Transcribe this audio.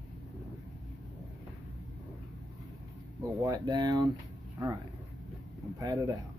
Little wipe down. All right, we'll pat it out.